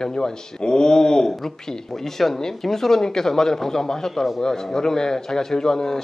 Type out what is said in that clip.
변요한 씨, 오. 루피, 뭐 이시연님, 김수로님께서 얼마 전에 방송 한번 하셨더라고요. 여름에 자기가 제일 좋아하는.